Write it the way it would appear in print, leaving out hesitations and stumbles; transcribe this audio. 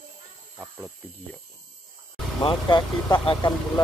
upload video. Maka kita akan mulai.